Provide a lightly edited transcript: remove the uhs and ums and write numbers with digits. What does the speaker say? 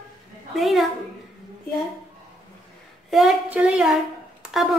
नहीं ना यार। यार चलो यार अब।